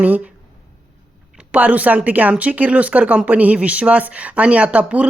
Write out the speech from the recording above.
आणि पारू सांगते की आमची किर्लोस्कर कंपनी ही विश्वास आणि आता पूर्ण.